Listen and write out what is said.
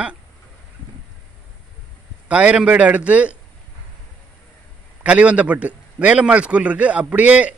காயரம்பேடு அடுத்து கலிவந்தப்பட்டு வேலம்மாள் ஸ்கூல் இருக்குது. அப்படியே